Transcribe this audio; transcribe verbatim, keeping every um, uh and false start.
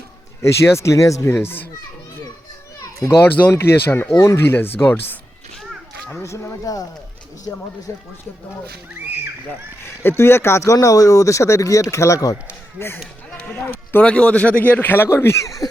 Asia's cleanest village, God's own creation, own village, God's. আমি তো শুনলাম এটা এশিয়া মহাদেশের পরিষ্কারতম। এ তুই এক কাজ কর না, ওই ওদের সাথে গিয়ে একটু খেলা কর। তোরা কি ওদের সাথে গিয়ে একটু খেলা করবি?